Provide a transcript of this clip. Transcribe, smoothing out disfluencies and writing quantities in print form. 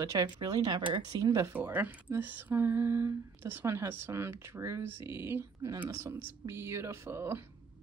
Which I've really never seen before. This one has some druzy, and then this one's beautiful.